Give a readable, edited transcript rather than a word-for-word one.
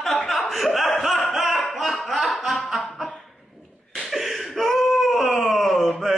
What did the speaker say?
Oh, man.